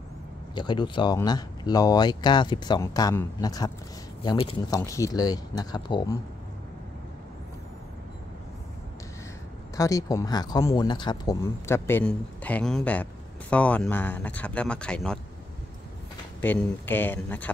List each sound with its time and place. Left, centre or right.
0.6 s speech: centre
9.8 s speech: centre
16.3 s speech: centre